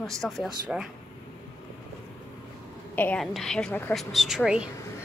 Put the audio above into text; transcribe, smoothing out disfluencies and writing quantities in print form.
My stuff yesterday. And here's my Christmas tree.